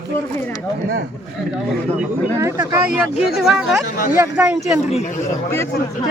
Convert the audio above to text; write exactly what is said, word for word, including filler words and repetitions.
नाही तर काय, एक गेली वाघात, एक जाईन चंद्री. तेच.